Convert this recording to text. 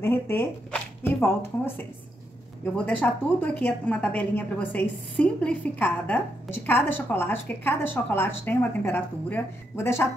Derreter e volto com vocês. Eu vou deixar tudo aqui, uma tabelinha para vocês simplificada de cada chocolate, porque cada chocolate tem uma temperatura. Vou deixar